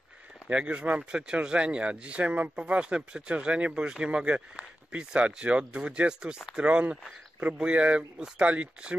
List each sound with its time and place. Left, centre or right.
0.5 s speech: right